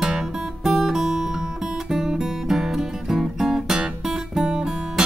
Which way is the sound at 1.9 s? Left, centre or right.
Centre.